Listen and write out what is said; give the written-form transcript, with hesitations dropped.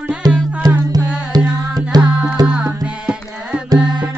कम्म करांदा, मैह्ल।